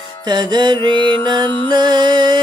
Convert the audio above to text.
ததறி நன்ன.